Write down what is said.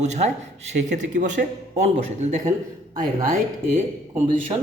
বোঝায়, সেই ক্ষেত্রে কি বসে? অন বসে। তাহলে দেখেন, I write a composition.